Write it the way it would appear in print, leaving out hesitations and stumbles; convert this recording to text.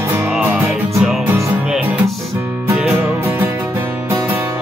I don't miss you.